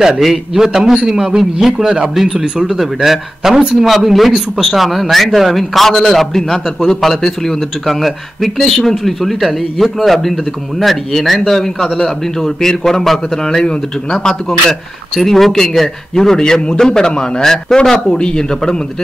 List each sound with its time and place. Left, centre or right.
0.2 s a man's voice: centre
2.6 s a man's voice: centre
15.1 s a man's voice: centre